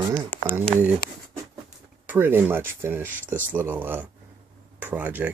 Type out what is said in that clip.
Alright, finally pretty much finished this little project.